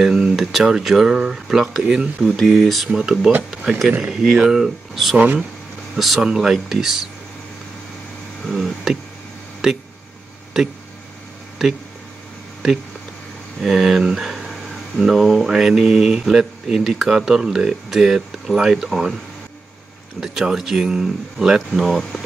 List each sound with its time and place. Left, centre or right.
0.4 s speech: centre
2.3 s speech: centre
3.0 s speech: centre
5.1 s speech: right
5.9 s speech: centre
8.5 s a sound: centre
9.6 s speech: centre
13.6 s speech: centre
20.2 s speech: centre